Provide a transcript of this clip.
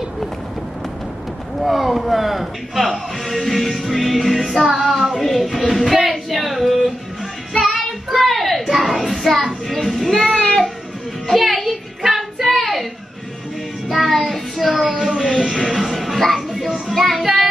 Whoa, man. So we can Adventure. Yeah, you can come too. Dinosaur.